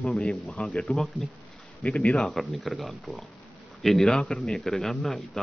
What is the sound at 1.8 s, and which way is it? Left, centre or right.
Speech, centre.